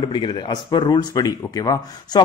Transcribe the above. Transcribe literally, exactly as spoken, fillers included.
கண்டுபிடிக்கிறது as per rules படி, ஓகேவா? ஸோ.